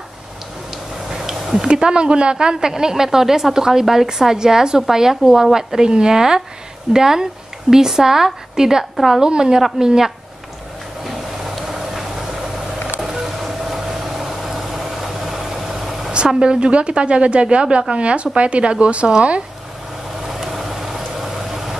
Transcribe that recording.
Kita menggunakan teknik metode satu kali balik saja supaya keluar white ringnya dan bisa tidak terlalu menyerap minyak. Sambil juga kita jaga-jaga belakangnya supaya tidak gosong.